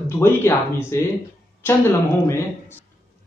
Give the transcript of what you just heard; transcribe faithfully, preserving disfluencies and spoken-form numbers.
Dubai के आदमी से चंद लम्हों में।